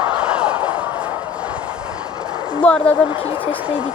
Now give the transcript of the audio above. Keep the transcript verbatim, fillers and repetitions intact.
Bu arada adam ikinci Tesla'yı.